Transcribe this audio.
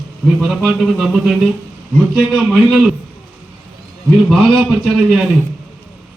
మీరు పొరపాటున కూడా నమ్మొద్దండి. ముఖ్యంగా మహిళలు మీరు బాగా ప్రచారం చేయాలి.